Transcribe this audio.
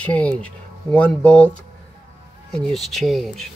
Change one bolt and you just change.